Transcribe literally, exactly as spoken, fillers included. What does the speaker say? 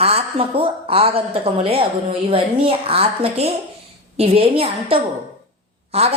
ఆత్మకు ఆగంతకములే అగును. ఇవన్నీ ఆత్మకి ఇవేమీ అంటవు. ఆగ.